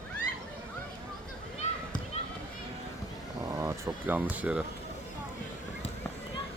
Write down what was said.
Aa, çok yanlış yere.